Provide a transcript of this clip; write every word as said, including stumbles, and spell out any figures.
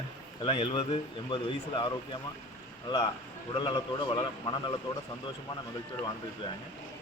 எல்லாம் எழுபது எண்பது வயசில் ஆரோக்கியமாக நல்லா உடல் நலத்தோட வளர மனநலத்தோட சந்தோஷமான மகிழ்ச்சியோடு வாழ்ந்துட்டு இருக்காங்க.